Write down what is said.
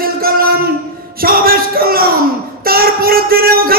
করলাম, সমাবেশ করলাম। তারপরের দিনে ওখানে।